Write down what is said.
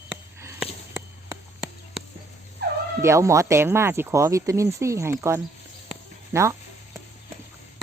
เดี๋ยวหมอแตงมาสิขอวิตามินซีให้ก่อน เนาะ